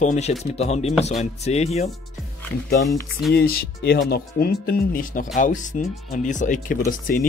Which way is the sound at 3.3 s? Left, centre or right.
Left.